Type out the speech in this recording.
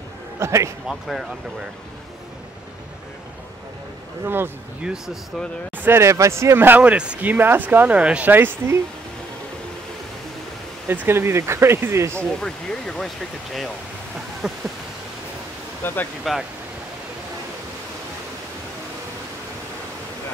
Like Moncler underwear. That's the most useless store there is. I said if I see a man with a ski mask on or a shiesty, it's gonna be the craziest shit. Over here, you're going straight to jail. That's actually fact.